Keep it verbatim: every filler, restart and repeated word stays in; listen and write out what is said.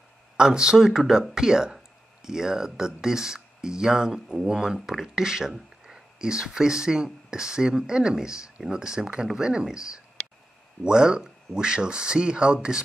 And so it would appear, yeah, that this young woman politician is facing the same enemies, you know, the same kind of enemies. Well, we shall see how this.